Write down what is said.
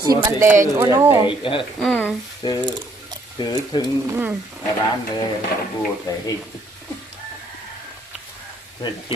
ชิมอันแดงโอโน่ ถือถึงร้านเลย กลัวแต่